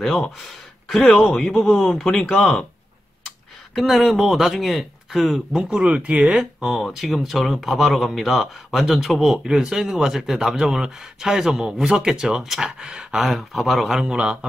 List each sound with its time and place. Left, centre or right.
0.0 s speech: centre
3.7 s speech: centre
5.6 s speech: centre
6.2 s speech: centre
13.2 s speech: centre
14.0 s speech: centre